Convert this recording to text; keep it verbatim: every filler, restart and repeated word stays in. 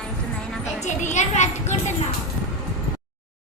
అవుతుంది అయినాక. చెడిగా పట్టుకుంటున్నా.